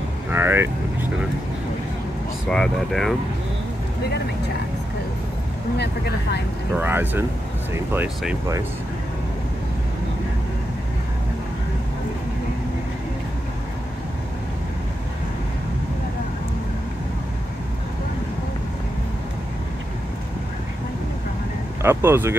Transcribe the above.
All right, I'm just gonna slide that down. We gotta make tracks because we're never gonna find anything. Verizon, same place, same place. Uploads are good.